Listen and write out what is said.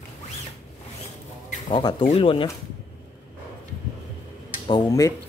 Có cả túi luôn nhé. Powermate.